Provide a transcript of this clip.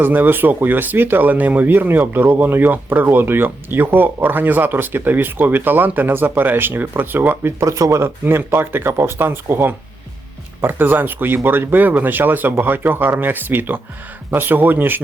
З невисокою освітою, але неймовірною обдарованою природою. Його організаторські та військові таланти незаперечні. Відпрацьована ним тактика повстанського партизанської боротьби визначалася в багатьох арміях світу. На сьогоднішню